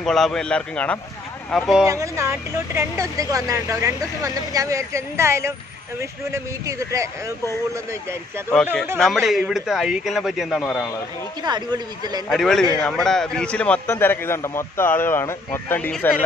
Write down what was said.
കൊളാബും എല്ലാവർക്കും കാണാം. അപ്പോൾ ഞങ്ങൾ നാട്ടിലോട്ട് 2 ദിവസത്തേക്ക് വന്നാണ് കേട്ടോ. 2 ദിവസം വന്നപ്പോൾ ഞാൻ വിചാരിച്ചു എന്തായാലും വിഷ്ണുവിനെ മീറ്റ് ചെയ്തിട്ട് പോവുള്ളൂ എന്ന് വിചാരിച്ചു. ഓക്കെ, നമ്മുടെ ഇവിടുത്തെ അഴീക്കലിനെ പറ്റി എന്താണ് പറയാനുള്ളത്? എനിക്ക് അടിപൊളി ബീച്ചല്ലേ? അടിപൊളി. നമ്മുടെ ബീച്ചിൽ മൊത്തം തിരക്ക് ഇതുണ്ട്, മൊത്തം ആളുകളാണ്, മൊത്തം ടീംസ്.